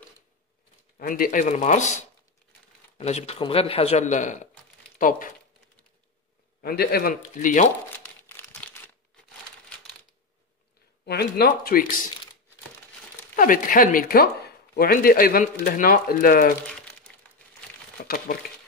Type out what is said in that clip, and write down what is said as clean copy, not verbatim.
عندي أيضا مارس، أنا جبت لكم غير الحاجة ال top. عندي أيضا ليون، وعندنا تويكس طبيعة الحال ميلكا. وعندي أيضا لهنا فقط برك.